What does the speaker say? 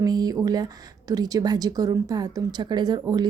तुम्ही ही ओल्या तुरीची भाजी करून पहा. तुमच्याकडे जर ओली